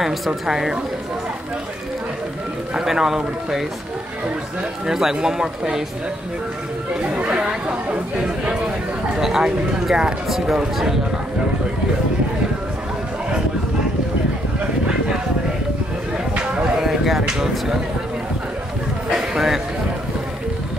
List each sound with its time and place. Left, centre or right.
0.0 s speech: centre
2.7 s speech: centre
4.8 s speech: centre
7.2 s chatter: right
9.2 s speech: centre
16.3 s a sound: right
16.7 s a sound: centre
19.0 s speech: centre